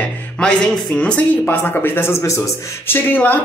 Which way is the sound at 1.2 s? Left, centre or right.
Left.